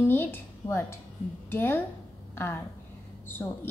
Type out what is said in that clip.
Need what? Del R. So.